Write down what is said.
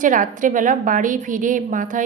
রাত্রেবেলা বাড়ি ফিরে মাথায়।